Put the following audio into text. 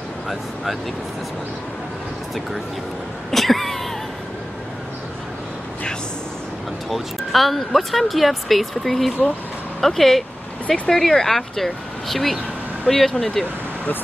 I think it's this one. It's the girthier one. Yes! I'm told you. What time do you have space for 3 people? Okay, 6:30 or after. Should we, what do you guys want to do? Let's